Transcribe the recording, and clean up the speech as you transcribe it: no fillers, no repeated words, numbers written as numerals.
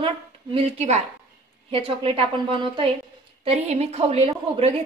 Milky बार हे chocolate आपण बनवतोय. तर हे मी खवलेलं खोबरं घेतलं.